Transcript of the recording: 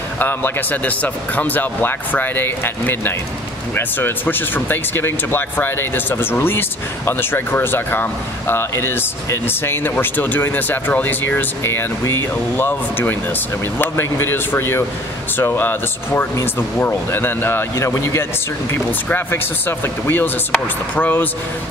Like I said, this stuff comes out Black Friday at midnight. So it switches from Thanksgiving to Black Friday. This stuff is released on the shredquarters.com. It is insane that we're still doing this after all these years, and we love doing this, and we love making videos for you. So the support means the world. And then, you know, when you get certain people's graphics and stuff, like the wheels, it supports the pros.